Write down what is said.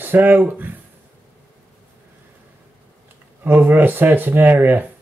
So over a certain area.